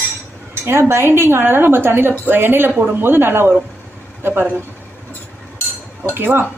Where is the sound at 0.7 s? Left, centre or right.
Right.